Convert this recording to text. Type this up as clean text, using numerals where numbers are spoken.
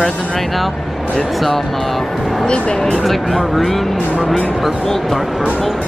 Present right now. It's blueberry. It's like maroon purple, dark purple.